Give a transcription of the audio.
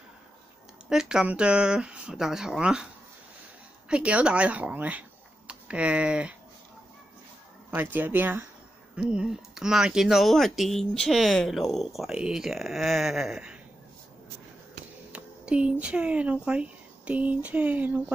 一撳到大堂啦，係見到大堂嘅位置喺邊啊？咁啊，見到係電車路軌嘅，電車路軌，電車路軌。